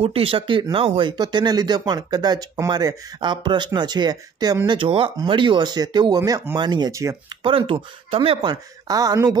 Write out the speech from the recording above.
ફૂટી શકી ન હોય તો તેને લીધે પણ કદાચ અમારે આ પ્રશ્ન છે તે અમને જોવા મળ્યો હશે તેવું અમે માનીએ છીએ. પરંતુ તમે પણ આ અનુભવ.